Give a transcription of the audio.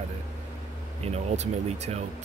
To, you know, ultimately tell.